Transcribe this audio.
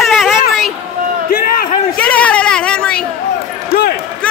Of that, Henry! Get out, Henry! Get out of that, Henry! Good.